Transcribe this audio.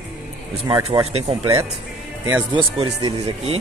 O smartwatch bem completo. Tem as duas cores deles aqui.